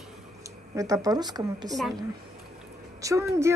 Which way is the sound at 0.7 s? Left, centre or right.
Centre.